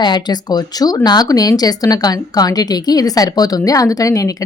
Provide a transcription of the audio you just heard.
Add చేసుకోవచ్చు. నాకు నేను చేస్తున్న క్వాంటిటీకి ఇది సరిపోతుంది, అందుకని నేను ఇక్కడ.